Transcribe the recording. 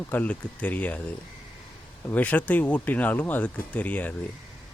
கல்லுக்கு தெரியாது. விஷத்தை ஊட்டினாலும் அதுக்கு தெரியாது.